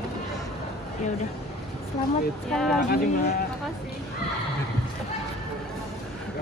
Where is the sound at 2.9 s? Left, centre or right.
Left.